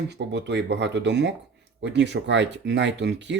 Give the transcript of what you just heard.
Побутує багато думок. Одні шукають найтонкіші.